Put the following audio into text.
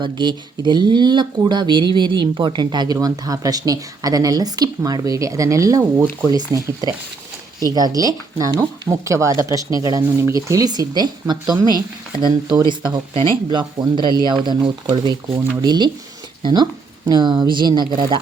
ಬಗ್ಗೆ ಇದೆಲ್ಲ ಕೂಡ very very important ಆಗಿರುವಂತಹ ಪ್ರಶ್ನೆ. ಅದನ್ನೆಲ್ಲ ಸ್ಕಿಪ್ ಮಾಡಬೇಡಿ, ಅದನ್ನೆಲ್ಲ ಓದ್ಕೊಳ್ಳಿ ಸ್ನೇಹಿತರೆ. ಈಗಾಗಲೇ ನಾನು ಮುಖ್ಯವಾದ ಪ್ರಶ್ನೆಗಳನ್ನು ನಿಮಗೆ ತಿಳಿಸಿದ್ದೆ, ಮತ್ತೊಮ್ಮೆ ಅದನ್ನು ತೋರಿಸ್ತಾ ಹೋಗ್ತೇನೆ. ಬ್ಲಾಕ್ 1ರಲ್ಲಿ ಯಾವುದನ್ನು ಓದ್ಕೊಳ್ಬೇಕು ನೋಡಿ. ಇಲ್ಲಿ ನಾನು ವಿಜಯನಗರದ.